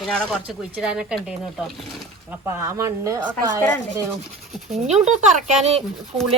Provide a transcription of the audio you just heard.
പിന്നെ അവിടെ കുറച്ച് കുഴിച്ചിടാനൊക്കെ ഉണ്ടായിരുന്നു കേട്ടോ. അപ്പൊ ആ മണ്ണ് ഒക്കെ ഇനിയുണ്ട് പറിക്കാന് പുളി.